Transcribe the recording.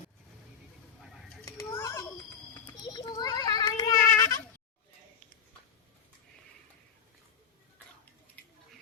พี่ปูทำอะไร